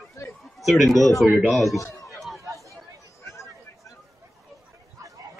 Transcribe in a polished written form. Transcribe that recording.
Third and goal for your Dogs.